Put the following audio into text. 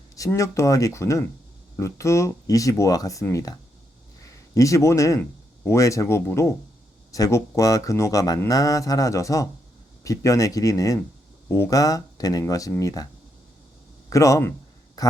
16 더하기 9는 루트 25와 같습니다. 25는 5의 제곱으로 제곱과 근호가 만나 사라져서 빗변의 길이는 5가 되는 것입니다. 그럼